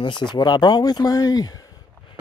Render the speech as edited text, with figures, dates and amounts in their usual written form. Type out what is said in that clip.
This is what I brought with me.